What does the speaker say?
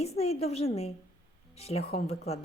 Різної довжини шляхом викладання.